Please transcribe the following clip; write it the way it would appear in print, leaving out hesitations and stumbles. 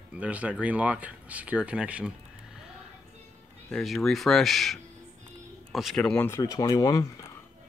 There's that green lock, secure connection. There's your refresh. Let's get a 1 through 21.